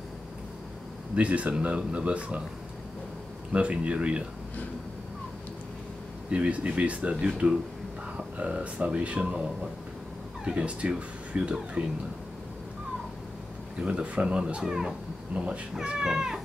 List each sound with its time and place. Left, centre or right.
1.1 s speech: right
3.5 s speech: right
6.3 s speech: right
10.4 s speech: right
13.7 s speech: right
15.3 s speech: right